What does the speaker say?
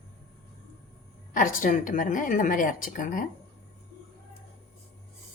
அரைச்சிட்டு வந்துட்டு பாருங்க, இந்த மாதிரி அரைச்சிக்கோங்க.